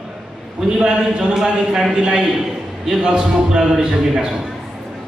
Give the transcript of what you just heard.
पुँजीवादी जनवादी क्रान्तिलाई एक हदसम्म पुरा गरिसकेका छौँ।